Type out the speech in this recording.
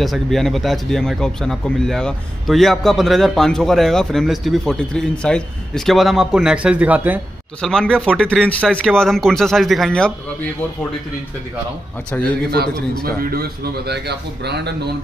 जैसा कि भैया ने बताया HDMI का ऑप्शन आपको मिल जाएगा। तो ये आपका 15,500 का रहेगा, frameless TV 43 inch size. इसके बाद हम आपको नेक्स्ट साइज दिखाते हैं। तो सलमान भैया 43 इंच साइज के बाद हम कौन सा साइज दिखाएंगे आप? तो अभी एक और 43 इंच का दिखा रहा हूँ। अच्छा, ये भी 43 इंच का। वीडियो में शुरू में बताया कि आपको brand and non.